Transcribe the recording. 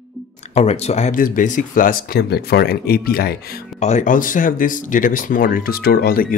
Alright, so I have this basic Flask template for an API. I also have this database model to store all the